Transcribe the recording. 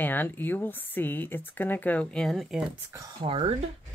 And you will see it's going to go in its card.